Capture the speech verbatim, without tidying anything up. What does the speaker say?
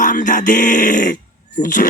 হারামজাদি।